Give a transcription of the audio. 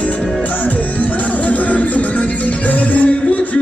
Would you?